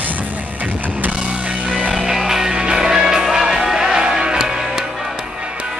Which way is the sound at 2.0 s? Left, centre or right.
Centre.